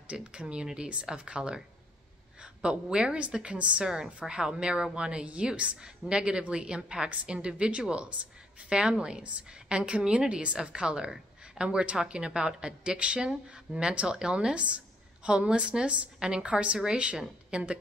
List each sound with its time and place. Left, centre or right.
0.1 s a woman's voice: right
2.6 s speech: right
3.8 s a woman's voice: centre
16.2 s a woman's voice: centre